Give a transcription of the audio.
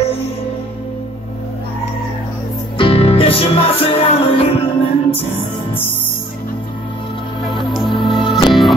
Yes, you might say I'm a little intense.